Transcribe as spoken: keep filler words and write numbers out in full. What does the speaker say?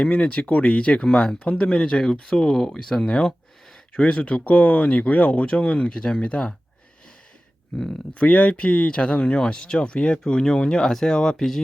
개미는 쥐꼬리 이제 그만 펀드 매니저의 읍소 있었네요. 조회수 두 건이고요. 오정은 기자입니다. 음, 브이아이피 자산 운용 아시죠? 브이아이피 운용은요, 아세아와 비즈니스.